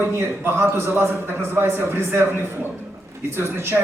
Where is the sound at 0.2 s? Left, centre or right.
Right.